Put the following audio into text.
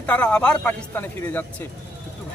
তারা আবার পাকিস্তানে ফিরে যাচ্ছে। একটু।